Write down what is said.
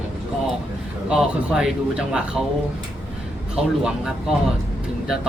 ก็ค่อยๆดูจังหวะเขาหลวมครับ ก็ถึงจะ